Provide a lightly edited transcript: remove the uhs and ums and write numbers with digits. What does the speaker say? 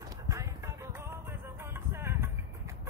I have always wanted.